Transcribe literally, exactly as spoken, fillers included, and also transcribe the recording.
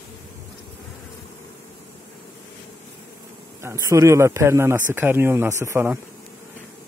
Yani soruyorlar perna nasıl, karniyol nasıl falan.